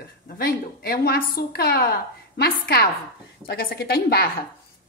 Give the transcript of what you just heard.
Tá vendo? É um açúcar mascavo, só que essa aqui tá em barra.